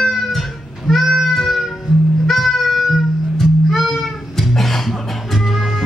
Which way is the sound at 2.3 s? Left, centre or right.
Centre.